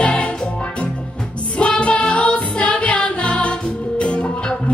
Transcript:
Słaba odstawiana.